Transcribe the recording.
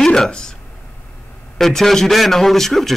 Us. It tells you that in the Holy Scriptures.